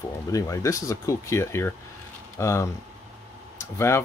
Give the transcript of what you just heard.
For them. But anyway, this is a cool kit here. Valve.